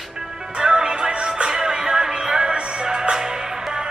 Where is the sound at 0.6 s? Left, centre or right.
Right.